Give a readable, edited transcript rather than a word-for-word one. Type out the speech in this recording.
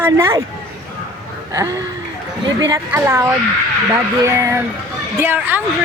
Anay. Maybe not allowed, but they are angry.